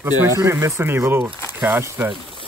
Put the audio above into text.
Let's make sure we didn't miss any little cache that.